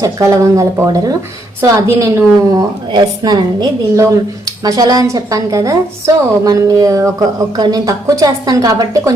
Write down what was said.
చెక్క లవంగాల powder. So అది నేను వేస్తున్నానండి. దీనిలో మసాలా అని చెప్పాను కదా, సో మనం ఒక నేను తక్కువ చేస్తాను కాబట్టి కొంచెం.